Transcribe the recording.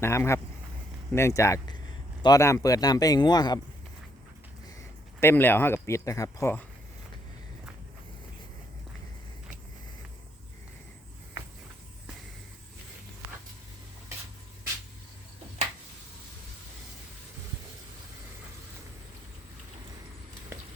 น้ำครับ เนื่องจาก ต่อน้ำเปิดน้ำไปให้งัวครับ เต็มแล้วเฮากับปิดนะครับพ่อ